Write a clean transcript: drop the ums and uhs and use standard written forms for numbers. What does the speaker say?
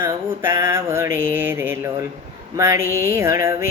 ઉતાવળે રે લોલ, માડી હળવે.